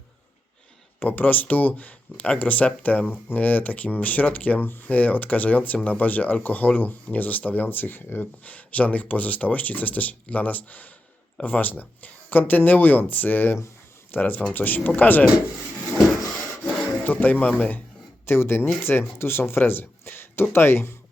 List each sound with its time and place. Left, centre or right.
0.9 s speech: left
17.0 s speech: left
18.3 s speech: left